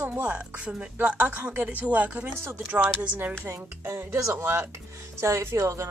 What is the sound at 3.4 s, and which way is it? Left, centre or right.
Speech, right.